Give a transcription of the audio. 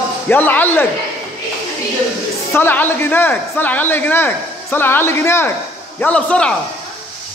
يلا علق. صالح علق هناك، صالح علق هناك، صالح علق هناك، يلا بسرعة.